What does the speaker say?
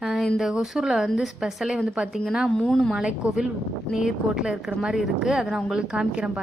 இந்த ஓசூரில் வந்து ஸ்பெஷலே வந்து பார்த்திங்கன்னா 3 மலைக்கோவில் நேர்கோட்டில் இருக்கிற மாதிரி இருக்குது. அதை நான் உங்களுக்கு காமிக்கிறேன்.